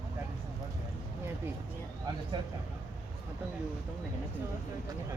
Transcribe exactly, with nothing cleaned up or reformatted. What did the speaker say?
That is what they เนี่ยสิเนี่ย On the third time. มันต้องอยู่ตรงไหนนะถึงจะเห็นเนี่ย